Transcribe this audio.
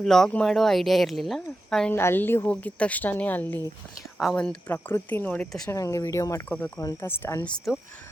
Vlog ಮಾಡೋ idea ಇರಲಿಲ್ಲ. And ಅಲ್ಲಿ ಹೋಗಿದ ತಕ್ಷಣವೇ ಅಲ್ಲಿ ಆ ಒಂದು ಪ್ರಕೃತಿ ನೋಡಿದ ತಕ್ಷಣ ನನಗೆ ವಿಡಿಯೋ ಮಾಡ್ಕೋಬೇಕು ಅಂತ ಅನ್ನಿಸ್ತು.